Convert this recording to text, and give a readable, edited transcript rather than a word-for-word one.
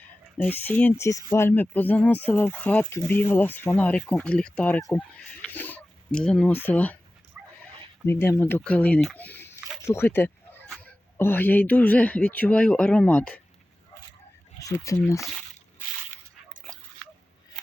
Сіянці з пальми позаносила в хату, бігала з фонариком, з ліхтариком, заносила. Ми йдемо до калини. Слухайте, о, я йду вже відчуваю аромат. Що це в нас?